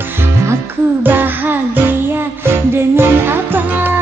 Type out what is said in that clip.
Aku bahagia dengan apa?